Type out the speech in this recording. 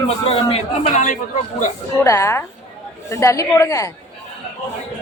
10 ரூபா கம்மி. திரும்ப நாளைக்கு 10 ரூபா கூட. கூட ரெண்டு அள்ளி போடுங்க.